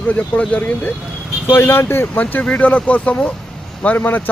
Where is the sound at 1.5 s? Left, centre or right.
Left.